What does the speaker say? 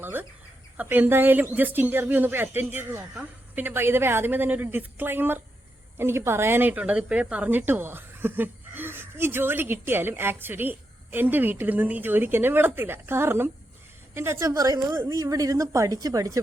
അപ്പോൾ എന്തായാലും just interview ഒന്ന് പോയി അറ്റൻഡ് ചെയ്ത് നോക്കാം. പിന്നെ by the way, ആദ്യമേ തന്നെ ഒരു ഡിസ്ക്ലൈമർ എനിക്ക് പറയാനായിട്ടുണ്ട്, അതിപ്പോഴേ പറഞ്ഞിട്ട് പോവാം. ഈ ജോലി കിട്ടിയാലും ആക്ച്വലി എന്റെ വീട്ടിൽ നിന്ന് ഈ ജോലിക്ക് എന്നെ വിടത്തില്ല. കാരണം എന്റെ അച്ഛൻ പറയുന്നത് നീ ഇവിടെ ഇരുന്ന് പഠിച്ച് പഠിച്ച്.